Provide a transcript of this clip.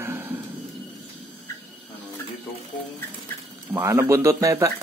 Anu hiji tukung. Mana buntutna eta?